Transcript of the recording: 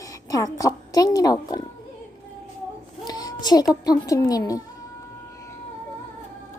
다 겁쟁이로군. 칠구펑키님이.